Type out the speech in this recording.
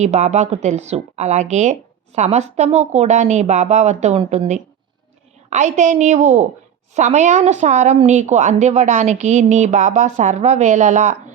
బాబాకు తెలుసు. అలాగే సమస్తము కూడా నీ బాబా వద్ద ఉంటుంది. అయితే నీవు సమయానుసారం నీకు అందివ్వడానికి నీ బాబా సర్వవేళలా.